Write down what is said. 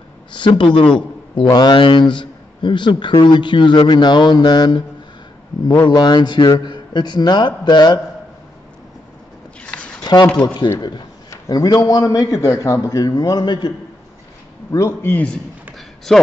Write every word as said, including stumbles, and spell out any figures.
Simple little lines, maybe some curly cues every now and then, more lines here. It's not that complicated. And we don't want to make it that complicated. We want to make it real easy. So.